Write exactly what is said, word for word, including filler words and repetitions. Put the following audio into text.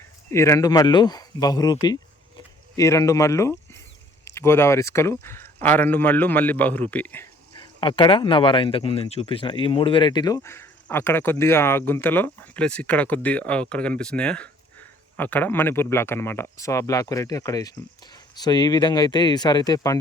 ఈ రెండు మళ్ళు బహురూపి, ఈ రెండు మళ్ళు గోదావరి ఇసుకలు, ఆ రెండు మళ్ళు మళ్ళీ బహురూపి. అక్కడ నవారా ఇంతకుముందు నేను చూపించిన ఈ మూడు వెరైటీలు అక్కడ కొద్దిగా గుంతలో ప్లస్ ఇక్కడ కొద్దిగా అక్కడ కనిపిస్తున్నాయా, అక్కడ మణిపూర్ బ్లాక్ అనమాట. సో ఆ బ్లాక్ వెరైటీ అక్కడ వేసినాం. సో ఈ విధంగా అయితే ఈసారి అయితే పండి.